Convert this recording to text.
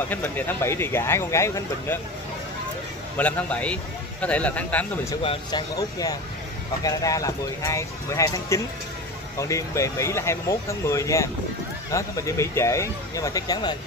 Khánh Bình thì tháng 7 thì gả con gái của Khánh Bình đó, 15 tháng 7, có thể là tháng 8 thì mình sẽ sang qua Úc nha. Còn Canada là 12 tháng 9, còn đi về Mỹ là 21 tháng 10 nha. Đó, Khánh Bình đi Mỹ trễ nhưng mà chắc chắn là.